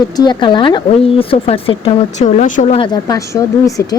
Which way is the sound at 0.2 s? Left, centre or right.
Centre.